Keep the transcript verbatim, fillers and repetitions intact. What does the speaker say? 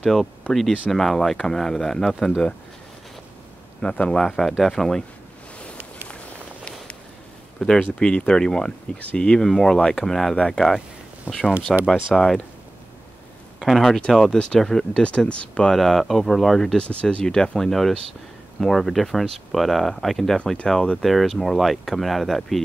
Still pretty decent amount of light coming out of that. Nothing to nothing to laugh at, definitely. But there's the P D thirty-one. You can see even more light coming out of that guy. We'll show them side by side. Kind of hard to tell at this distance, but uh, over larger distances you definitely notice more of a difference. But uh, I can definitely tell that there is more light coming out of that P D.